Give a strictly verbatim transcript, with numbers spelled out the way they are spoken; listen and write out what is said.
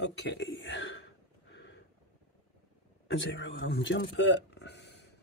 Okay, zero ohm jumper.